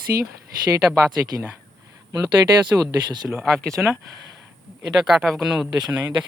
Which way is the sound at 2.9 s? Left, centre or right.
Right.